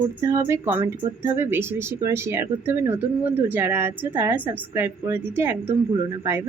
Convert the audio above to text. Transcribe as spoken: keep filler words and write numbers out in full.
করতে হবে, কমেন্ট করতে হবে, বেশি বেশি করে শেয়ার করতে হবে। নতুন বন্ধু যারা আছো তারা সাবস্ক্রাইব করে দিতে একদম ভুলো না। বাই।